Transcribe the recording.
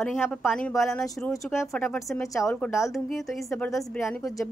और यहाँ पर पानी में बॉयल आना शुरू हो चुका है। फटाफट से मैं चावल को डाल दूंगी। तो इस ज़बरदस्त बिरयानी को जब